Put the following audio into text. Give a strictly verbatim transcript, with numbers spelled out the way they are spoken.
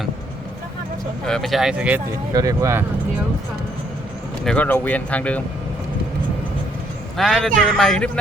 เออไม่ใช่ไอซ์สเก็ตดิก็เรียกว่า เลี้ยวซ้าย เดี๋ยวก็เราเวียนทางเดิมนะแล้วเจอกันใหม่คลิปหน้า.